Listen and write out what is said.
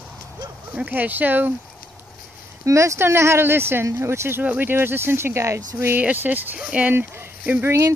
Okay, so most don't know how to listen, which is what we do as Ascension Guides. We assist in bringing